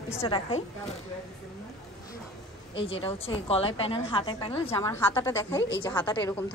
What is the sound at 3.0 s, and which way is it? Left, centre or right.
A woman's voice, centre.